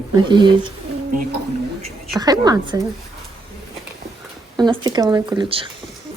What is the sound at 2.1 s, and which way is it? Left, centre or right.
Speech, centre.